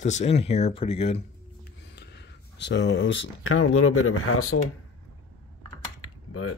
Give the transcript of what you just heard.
This in here pretty good. So it was kind of a little bit of a hassle, but